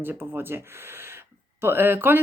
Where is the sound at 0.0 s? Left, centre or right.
Right.